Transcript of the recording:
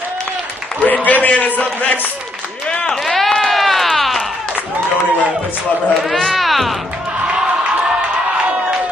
Queen Vivian is up next. Yeah! Yeah! Don't go anywhere. Thanks a lot for having us. Yeah!